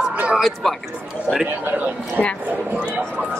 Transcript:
Oh, it's black. It's black. Ready? Yeah.